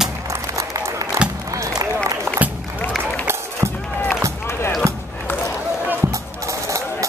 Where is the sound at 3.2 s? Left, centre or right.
Right.